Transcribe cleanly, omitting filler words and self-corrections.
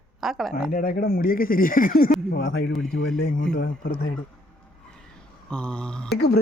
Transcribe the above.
ആ കളയാ. അതിന്റെ ഇടയ്ക്കിടെ മുടിയൊക്കെ ശരിയാക്കുന്നു. ആ സൈഡ് പിടിച്ചു പോലെ ഇങ്ങോട്ട് വാ, അപ്പുറത്തെ സൈഡ്. ആ.